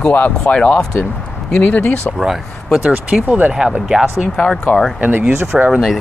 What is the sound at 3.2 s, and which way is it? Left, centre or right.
Speech, right.